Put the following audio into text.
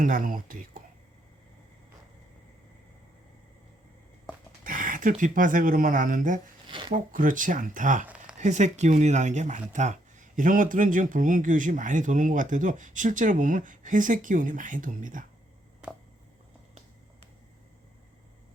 나는 것도 있고. 다들 비파색으로만 아는데 꼭 그렇지 않다. 회색 기운이 나는 게 많다. 이런 것들은 지금 붉은 기운이 많이 도는 것 같아도 실제로 보면 회색 기운이 많이 돕니다.